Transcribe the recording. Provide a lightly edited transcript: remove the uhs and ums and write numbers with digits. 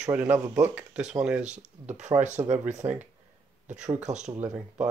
Read another book. This one is The Price of Everything, The True Cost of Living by